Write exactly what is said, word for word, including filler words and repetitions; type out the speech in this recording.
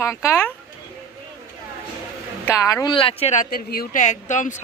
ফাঁকা, দারুণ লাগছে রাতের ভিউটা একদম।